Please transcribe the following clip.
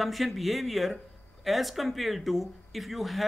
Consumption behavior as compared to if you